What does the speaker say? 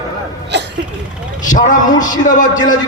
সারা মুর্শিদাবাদ জেলা।